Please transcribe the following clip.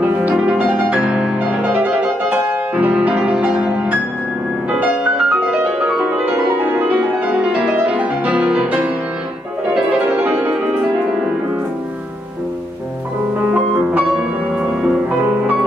(no speech)